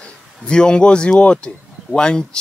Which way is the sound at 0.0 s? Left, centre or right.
Centre.